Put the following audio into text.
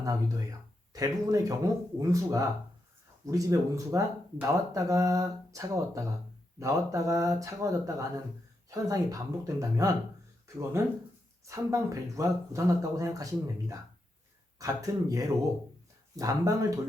나오기도 해요. 대부분의 경우 온수가, 우리 집의 온수가 나왔다가 차가웠다가 나왔다가 차가워졌다가 하는 현상이 반복된다면 그거는 삼방 밸브가 고장났다고 생각하시면 됩니다. 같은 예로 난방을